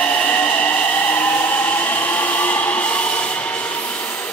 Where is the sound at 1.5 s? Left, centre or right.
Left.